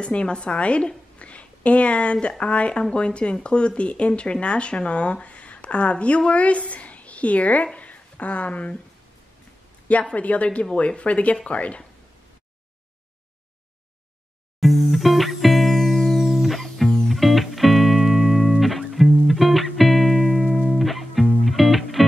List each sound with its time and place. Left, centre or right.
0.0 s a woman's voice: left
1.2 s a sound: left
2.2 s a woman's voice: left
10.1 s speech: left
14.6 s music: centre